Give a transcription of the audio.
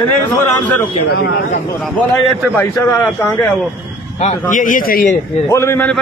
मैंने इसको आराम से रोका, बोला ये भाई साहब कहाँ गया वो? हाँ, ये चाहिए। बोल भी मैंने।